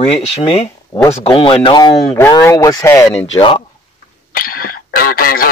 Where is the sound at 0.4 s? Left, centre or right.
Left.